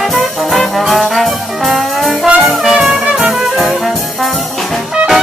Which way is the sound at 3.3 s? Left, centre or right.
Centre.